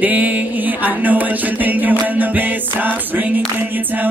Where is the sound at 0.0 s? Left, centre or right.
Right.